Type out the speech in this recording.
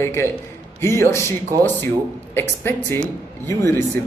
He or she calls you expecting you will receive.